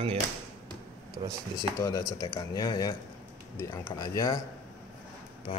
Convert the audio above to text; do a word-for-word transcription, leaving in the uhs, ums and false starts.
Ya. Terus di situ ada cetekannya ya, diangkat aja.